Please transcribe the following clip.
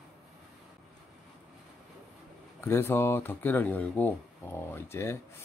그래서 덮개를 열고 이제